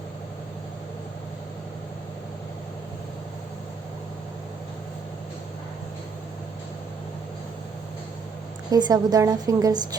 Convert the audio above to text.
हे साबुदाणा फिंगर्स.